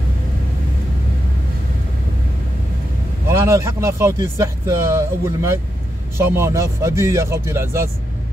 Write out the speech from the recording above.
رانا لحقنا خوتي ساحة أول ماي شاماناف. هذه هي خوتي العزاز.